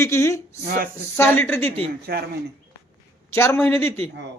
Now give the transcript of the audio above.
की ही 6 लिटर देते. 4 महिने. 4 महिने देते. हो.